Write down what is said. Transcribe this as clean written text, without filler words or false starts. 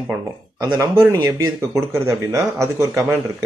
பண்ணணும். அந்த நம்பரை நீங்கள் எப்படி இதுக்கு கொடுக்கறது அப்படின்னா அதுக்கு ஒரு கமாண்ட் இருக்குது.